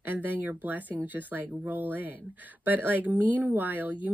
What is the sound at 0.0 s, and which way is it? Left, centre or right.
Speech, right.